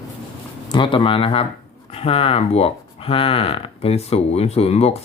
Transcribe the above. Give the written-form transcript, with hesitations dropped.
งวดต่อมานะครับ5บวก5เป็น0 0บวก